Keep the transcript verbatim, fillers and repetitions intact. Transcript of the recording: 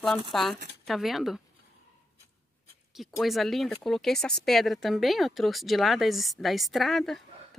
Plantar, tá vendo? Que coisa linda. Coloquei essas pedras também, eu trouxe de lá da, da estrada.